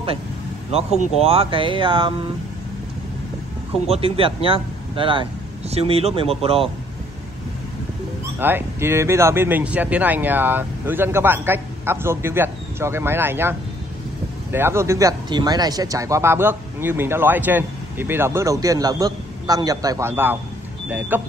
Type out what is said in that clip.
Này, nó không có cái không có tiếng Việt nhá. Đây này, Xiaomi Note 11 Pro. Đấy, thì bây giờ bên mình sẽ tiến hành hướng dẫn các bạn cách áp ROM tiếng Việt cho cái máy này nhá. Để áp ROM tiếng Việt thì máy này sẽ trải qua 3 bước như mình đã nói ở trên. Thì bây giờ bước đầu tiên là bước đăng nhập tài khoản vào để cấp.